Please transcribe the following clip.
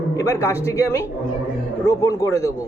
এবার গাছটিকে আমি রোপণ করে দেবো।